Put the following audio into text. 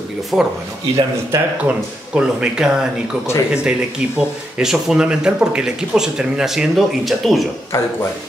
Que lo forma, ¿no? Y la amistad con los mecánicos, con la gente del equipo, eso es fundamental porque el equipo se termina siendo hincha tuyo. Tal cual.